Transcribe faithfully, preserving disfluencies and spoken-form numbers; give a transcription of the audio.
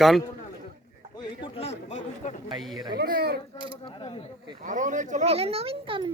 कान. याला नवीन काम.